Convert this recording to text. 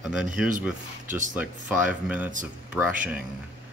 And then here's with just like 5 minutes of brushing.